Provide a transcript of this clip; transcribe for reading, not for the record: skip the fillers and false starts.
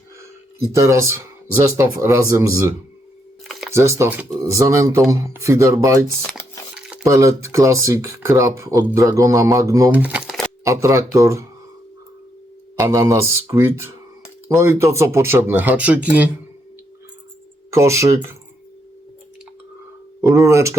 I teraz zestaw razem z. Zestaw z zanętą Feeder Bites, Pellet Classic Crab od Dragona Magnum, Atraktor Ananas Squid, no i to, co potrzebne, haczyki, koszyk, rureczka.